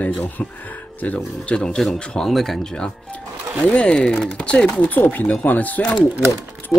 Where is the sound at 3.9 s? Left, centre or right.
Centre.